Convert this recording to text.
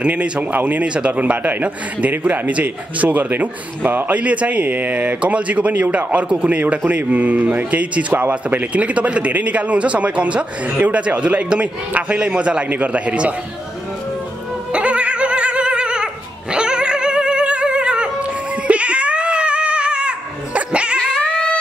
हेर्ने नै छौँ, आउने नै छ दर्पणबाट होइन। धेरै कुरा हामी चाहिँ सो गर्दैनौँ। अहिले चाहिँ कमलजीको पनि एउटा अर्को कुनै केही चिजको आवाज तपाईँले, किनकि तपाईँले त धेरै निकाल्नुहुन्छ, समय कम छ, एउटा चाहिँ हजुरलाई एकदमै आफैलाई मजा लाग्ने गर्दाखेरि चाहिँ।